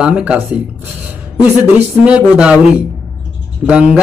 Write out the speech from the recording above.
में काशी। इस दृश्य में गोदावरी, गंगा।